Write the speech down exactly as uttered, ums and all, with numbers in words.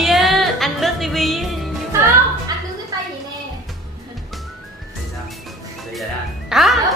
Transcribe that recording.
Á, anh lướt tivi á. Không, anh đưa cái tay vậy nè. Thì sao? Thì vậy à? Đó.